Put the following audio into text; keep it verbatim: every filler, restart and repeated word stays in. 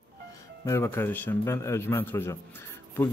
Merhaba kardeşlerim, ben Ercüment Hocam. Bugün